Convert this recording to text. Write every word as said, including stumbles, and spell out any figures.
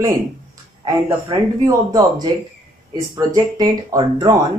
Plane, and the front view of the object is projected or drawn.